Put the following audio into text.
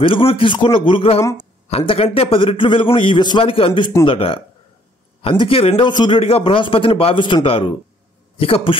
వెలుగును తీసుకున్న గురుగ్రహం అంతకంటే 10 రెట్లు వెలుగును ఈ విశ్వానికి అందిస్తుందట. అందుకే రెండవ సూర్యుడిగా బృహస్పతిని భావిస్తుంటారు. ఇక.